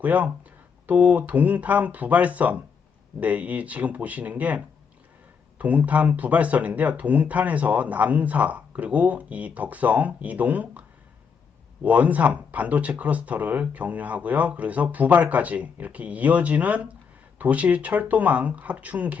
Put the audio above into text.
고요. 또 동탄 부발선, 네, 이 지금 보시는 게 동탄 부발선인데요. 동탄에서 남사 그리고 이 덕성, 이동, 원삼 반도체 클러스터를 경유하고요. 그래서 부발까지 이렇게 이어지는 도시 철도망 확충.